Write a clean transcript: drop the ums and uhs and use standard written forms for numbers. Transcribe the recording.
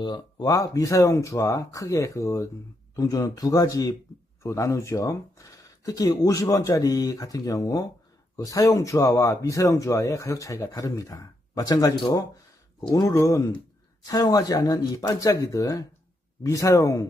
와 미사용 주화 크게 그 동전은 두 가지로 나누죠. 특히 50원짜리 같은 경우 그 사용 주화와 미사용 주화의 가격 차이가 다릅니다. 마찬가지로 오늘은 사용하지 않은 이 반짝이들 미사용